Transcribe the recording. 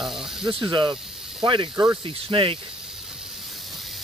This is quite a girthy snake.